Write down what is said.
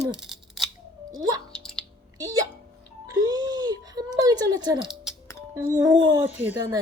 우와! 이야! 한 방에 잘랐잖아. 우와, 대단한.